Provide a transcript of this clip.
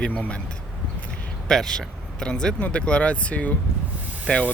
Моменти. Перше. Транзитну декларацію Т1.